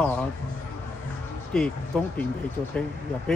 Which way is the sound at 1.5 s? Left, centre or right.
Centre.